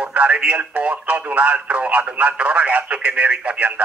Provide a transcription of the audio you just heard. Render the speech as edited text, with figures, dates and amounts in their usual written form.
Portare via il posto ad un altro ragazzo che merita di andare.